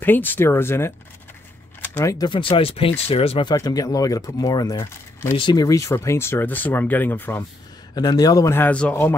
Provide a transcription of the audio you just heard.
Paint stirrers in it, right? Different size paint stirrers. As a matter of fact, I'm getting low. I got to put more in there. When you see me reach for a paint stirrer, this is where I'm getting them from. And then the other one has all my